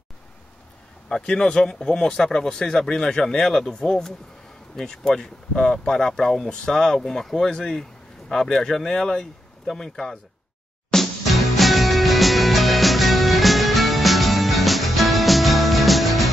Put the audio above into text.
Aqui nós vou mostrar para vocês abrindo a janela do Volvo. A gente pode parar para almoçar alguma coisa e abre a janela e estamos em casa.